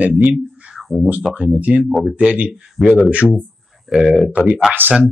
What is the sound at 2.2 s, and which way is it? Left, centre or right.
Speech, right.